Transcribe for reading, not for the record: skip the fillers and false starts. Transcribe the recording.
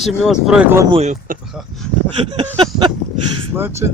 Ми вас прорекламуємо. Значить,